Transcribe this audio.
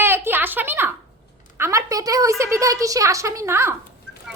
কি আসামি না? আমার পেটে হইছে বিধায় কি সে আসামি না?